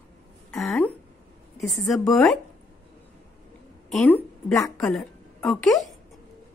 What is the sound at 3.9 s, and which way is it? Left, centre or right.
A woman's voice, centre.